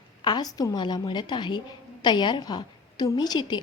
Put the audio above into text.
आज तुम्हाला म्हणत आहे, तयार व्हा. तुम्ही जिथे.